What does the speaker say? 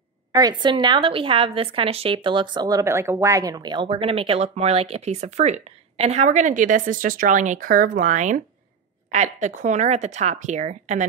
All right, so now that we have this kind of shape that looks a little bit like a wagon wheel, we're gonna make it look more like a piece of fruit. And how we're gonna do this is just drawing a curved line at the corner at the top here, and then